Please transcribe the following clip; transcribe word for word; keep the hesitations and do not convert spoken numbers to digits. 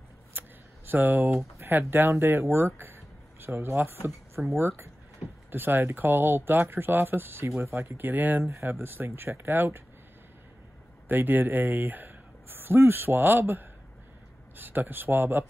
So, had a down day at work, so I was off from work. Decided to call doctor's office, see what if I could get in, have this thing checked out. They did a flu swab, stuck a swab up